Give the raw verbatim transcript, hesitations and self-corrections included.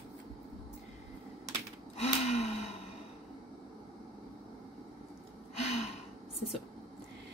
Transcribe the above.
C'est ça.